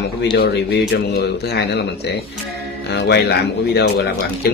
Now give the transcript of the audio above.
Một cái video review cho mọi người. Thứ hai nữa là mình sẽ quay lại một cái video gọi là bằng chứng.